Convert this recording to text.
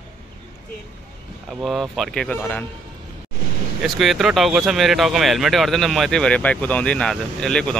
अब फर्किएको धरान। यसको यत्रो टाउको छ, मेरो टाउकोमा हेलमेटै अट्दैन, म त्यही भएर बाइक कुदाउँदिनँ आज, यसले कुदाउँछ।